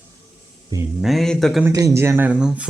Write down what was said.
പിന്നെ ഇതൊക്കെ ഒന്ന് ക്ലീൻ ചെയ്യാനായിരുന്നു.